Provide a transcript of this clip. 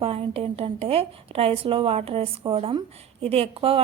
Point ఏంటంటే రైస్లో water వేసుకోవడం. ఇది ఎక్కువ.